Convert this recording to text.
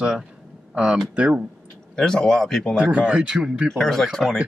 There's a lot of people in that car. Way too many people. There was like 20.